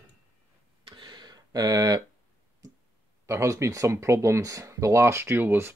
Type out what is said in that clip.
There has been some problems. The last reel was